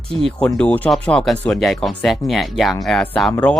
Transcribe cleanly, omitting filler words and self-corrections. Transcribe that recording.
ที่คนดูชอบกันส่วนใหญ่ของแซกเนี่ยอย่าง